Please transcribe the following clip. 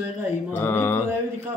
Svega ima, niko ne vidi kako.